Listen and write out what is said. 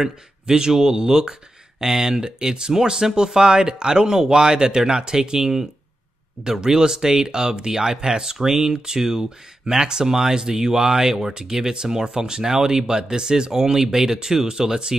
Visual look, and it's more simplified. I don't know why that they're not taking the real estate of the iPad screen to maximize the UI or to give it some more functionality, but this is only beta 2, so let's see.